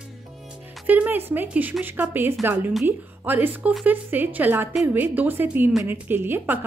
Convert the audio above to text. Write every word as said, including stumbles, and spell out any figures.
फिर मैं इसमें किशमिश का पेस्ट डालूंगी और इसको फिर से चलाते हुए दो से तीन मिनट के लिए पका।